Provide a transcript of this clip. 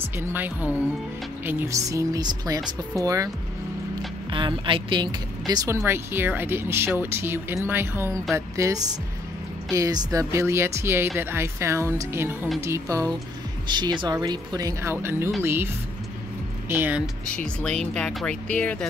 In my home, and you've seen these plants before. I think this one right here, I didn't show it to you in my home, but this is the Billietiae that I found in Home Depot. She is already putting out a new leaf, and she's laying back right there.